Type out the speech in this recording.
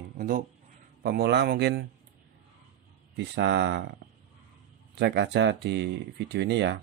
Untuk pemula mungkin bisa cek aja di video ini ya.